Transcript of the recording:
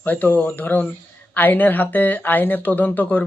হয়তো ধরুন আইনের হাতে, আইনের তদন্ত করবে।